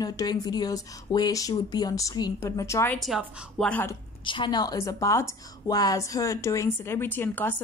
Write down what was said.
Doing videos where she would be on screen, but majority of what her channel is about was her doing celebrity and gossip.